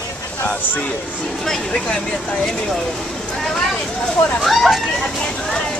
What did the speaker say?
Así es.